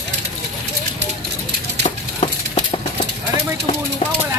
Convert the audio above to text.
Pare, may tumulo pa, wala.